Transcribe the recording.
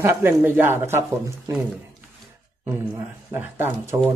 ครับเล่นไม่ยากนะครับผมนี่ นะตั้งโชว์